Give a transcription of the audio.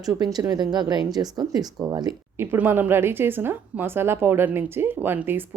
చూపించిన విధంగా గ్రైండ్ చేసుకొని తీసుకోవాలి. ఇప్పుడు మనం రెడీ చేసిన మసాలా పౌడర్ నుంచి 1 టీ స్పూన్.